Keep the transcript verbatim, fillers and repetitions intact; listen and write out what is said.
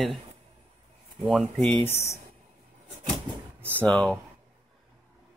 One piece. So.